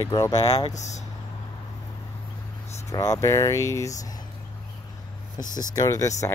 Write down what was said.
Grobags. Strawberries. Let's just go to this side.